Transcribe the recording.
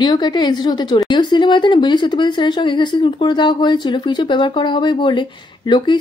Leo character exit হতে চলে। লিও সিনেমাতে না বিজয় সেতুপতি স্যারের সঙ্গে এক্সারসাইজ শুট করে দেওয়া হয়েছিল, ফিউচার ব্যবহার করা হবে বলে। লোকি।